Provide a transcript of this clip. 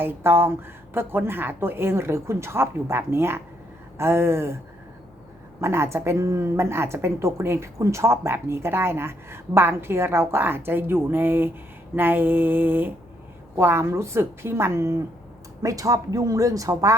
ตองเพื่อค้นหาตัวเองหรือคุณชอบอยู่แบบนี้ เออ มันอาจจะเป็นตัวคุณเองที่คุณชอบแบบนี้ก็ได้นะ บางทีเราก็อาจจะอยู่ ใน ความรู้สึกที่มัน ไม่ชอบยุ่งเรื่องชาวบ้าน